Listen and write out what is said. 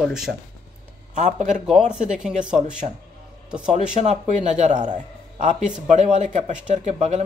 Solution. आप अगर गौर से देखेंगे सॉल्यूशन, तो सॉल्यूशन आपको ये नज़र आ रहा है। आप इस बड़े वाले कैपेसिटर के बगल।